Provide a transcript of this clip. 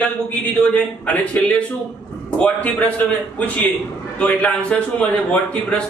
મૂકી દીધો છે. અને છેલ્લે શું? વોટ થી પ્રશ્ન પૂછીએ તો એટલે આન્સર શું મળશે? વોટ થી પ્રશ્ન.